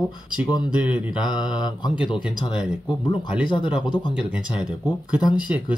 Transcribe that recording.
직원들이랑 관계도 괜찮아야겠고, 물론 관리자들하고도 관계도 괜찮아야 되고, 그 당시에 그